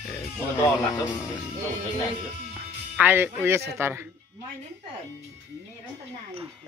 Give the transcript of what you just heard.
मलाई डर लाग्छ, त्यस्तो हुन्छ कि नानीहरू। अहिले उयो छ तर। मैले नि त, मेरो नि त नानी।